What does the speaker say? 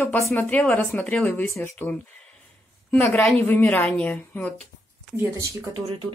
Посмотрела, рассмотрела и выяснила, что он на грани вымирания. Вот веточки, которые тут.